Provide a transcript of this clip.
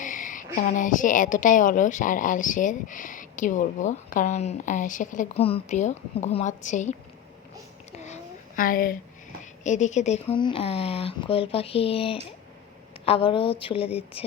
মানে সে এতটাই অলস আর আলসে, কি বলবো, কারণ সে খালি ঘুম প্রিয়, ঘুমাচ্ছেই। আর এদিকে দেখুন কোয়েল পাখি আবারও ছুলে দিচ্ছে।